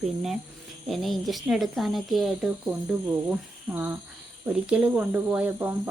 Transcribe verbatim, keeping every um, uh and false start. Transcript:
പിന്നെ എന്നെ ഇഞ്ചക്ഷൻ എടുക്കാനൊക്കെ ആയിട്ട് കൊണ്ടുപോകും. ഒരിക്കൽ കൊണ്ടുപോയപ്പം.